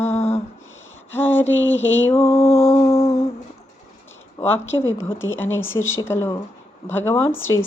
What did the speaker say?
హరి ఓం. వాక్య విభూతి అనే శీర్షికలో భగవాన్ శ్రీ.